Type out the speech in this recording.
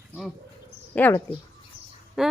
แล้วล่ะติ